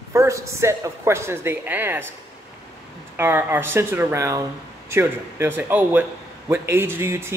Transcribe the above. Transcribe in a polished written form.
First set of questions they ask are centered around children. They'll say, oh, what age do you teach?